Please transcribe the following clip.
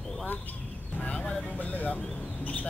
หัว หาว่าจะดูมันเหลือม